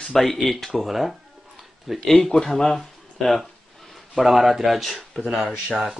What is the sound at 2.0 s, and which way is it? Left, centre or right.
A man's voice, centre.